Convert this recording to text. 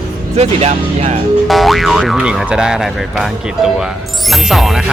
เสื้อสีดำพี่ฮะ คุณผู้หญิงเขาจะได้อะไรไปบ้างกี่ตัว ชั้น2นะคะ